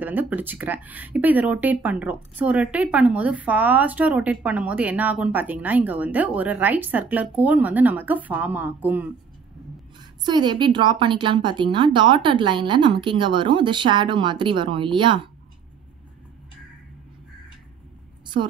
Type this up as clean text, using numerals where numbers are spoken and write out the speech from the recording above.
வந்து பிடிச்சிக்கிறேன். இப்போ இதை ரொட்டேட் பண்ணுறோம். ஸோ ரொட்டேட் பண்ணும்போது, ஃபாஸ்ட்டாக ரொட்டேட் பண்ணும்போது என்ன ஆகும்னு பார்த்தீங்கன்னா, இங்கே வந்து ஒரு right circular cone வந்து நமக்கு ஃபார்ம் ஆகும். ஸோ இதை எப்படி ட்ரா பண்ணிக்கலாம்னு பார்த்தீங்கன்னா, டாட்டட் லைனில் நமக்கு இங்கே வரும், இது ஷேடோ மாதிரி வரும் இல்லையா? ஸோ